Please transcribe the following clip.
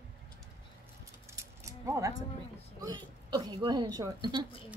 Oh, that's a pretty. Okay, go ahead and show it.